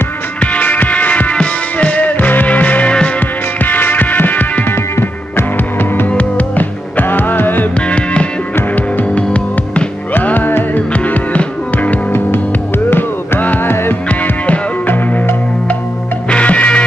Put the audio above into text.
Buy me, try me, who will buy me a